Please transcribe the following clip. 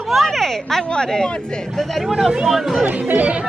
Want it. I want it. Who wants it? Does anyone else want it?